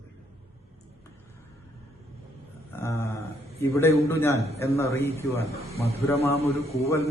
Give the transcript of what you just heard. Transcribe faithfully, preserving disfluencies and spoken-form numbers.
ഇവിടെയുണ്ടു ഞാൻ എന്നറിയിക്കുവാൻ മധുരമാമൊരു കൂവൽ.